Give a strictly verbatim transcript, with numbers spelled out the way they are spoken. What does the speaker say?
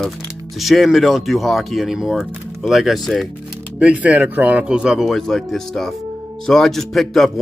It's a shame they don't do hockey anymore. But like I say, big fan of Chronicles. I've always liked this stuff. So I just picked up